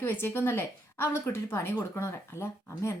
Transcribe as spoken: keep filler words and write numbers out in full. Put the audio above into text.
വെച്ചേക്കുന്നല്ലേ, അവളെ കുട്ടിന് പണി കൊടുക്കണോ? അല്ല അമ്മ.